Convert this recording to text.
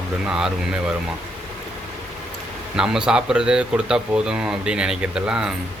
சாப்பிடணும்னு ஆர்வமே வருமா. நம்ம சாப்பிட்றது கொடுத்தா போதும் அப்படின்னு நினைக்கிறதெல்லாம்.